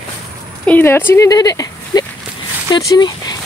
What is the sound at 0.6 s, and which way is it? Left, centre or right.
Speech, centre.